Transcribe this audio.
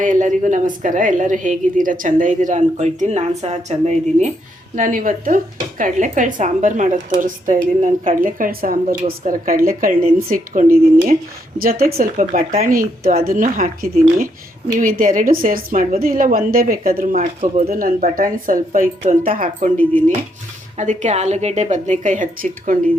ಎಲ್ಲರಿಗೂ ನಮಸ್ಕಾರ. ಎಲ್ಲರೂ ಹೇಗಿದ್ದೀರಾ? ಚೆಂದ ಇದ್ದೀರಾ ಅಂದ್ಕೊಳ್ತೀನಿ. ನಾನು ಸಹ ಚೆಂದ ಇದ್ದೀನಿ. ನಾನಿವತ್ತು ಕಡಲೆಕಾಳು ಸಾಂಬಾರು ಮಾಡೋದು ತೋರಿಸ್ತಾ ಇದ್ದೀನಿ. ನಾನು ಕಡಲೆಕಾಳು ಸಾಂಬಾರಿಗೋಸ್ಕರ ಕಡಲೆಕಾಳು ನೆನೆಸಿಟ್ಕೊಂಡಿದ್ದೀನಿ. ಜೊತೆಗೆ ಸ್ವಲ್ಪ ಬಟಾಣಿ ಇತ್ತು, ಅದನ್ನು ಹಾಕಿದ್ದೀನಿ. ನೀವು ಇದೆರಡು ಸೇರಿಸಿ ಮಾಡ್ಬೋದು, ಇಲ್ಲ ಒಂದೇ ಬೇಕಾದರೂ ಮಾಡ್ಕೋಬೋದು. ನಾನು ಬಟಾಣಿ ಸ್ವಲ್ಪ ಇತ್ತು ಅಂತ ಹಾಕ್ಕೊಂಡಿದ್ದೀನಿ. ಅದಕ್ಕೆ ಆಲೂಗೆಡ್ಡೆ, ಬದನೆಕಾಯಿ ಹಚ್ಚಿಟ್ಕೊಂಡಿದ್ದೀನಿ.